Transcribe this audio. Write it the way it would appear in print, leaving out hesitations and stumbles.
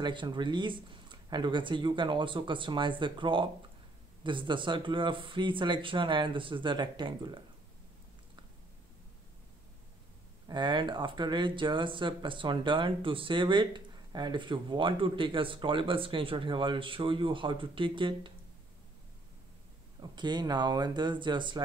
Selection release, and you can see you can also customize the crop. This is the circular free selection and this is the rectangular. And after it, just press on done to save it. And if you want to take a scrollable screenshot here, I will show you how to take it. Okay, now in this, just